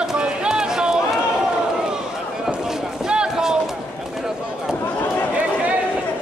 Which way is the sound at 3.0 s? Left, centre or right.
Centre.